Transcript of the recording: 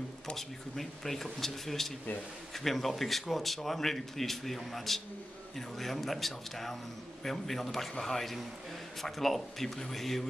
Possibly could break up into the first team because we haven't got a big squad. So I'm really pleased for the young lads. You know, they haven't let themselves down and we haven't been on the back of a hide. In fact, a lot of people who were here.